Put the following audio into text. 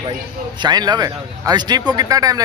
Shine love है। अर्शदीप को कितना टाइम?